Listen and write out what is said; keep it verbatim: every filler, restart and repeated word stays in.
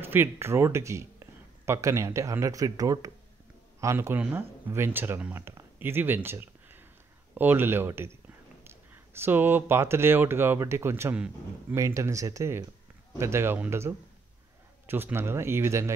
Feet రోడ్డుకి పక్కనే, అంటే hundred feet road ఆనుకుని ఉన్న వెంచర్ అనమాట. ఇది venture, old layout ఇది. సో పాత లేఅవుట్ కాబట్టి కొంచెం మెయింటెనెన్స్ అయితే పెద్దగా ఉండదు. చూస్తున్నారు కదా ఈ విధంగా.